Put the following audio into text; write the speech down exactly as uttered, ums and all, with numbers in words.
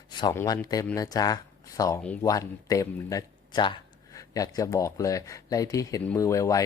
สองวันเต็มนะจ๊ะสองวันเต็มนะจ๊ะ อยากจะบอกเลยและที่เห็นมือไวๆ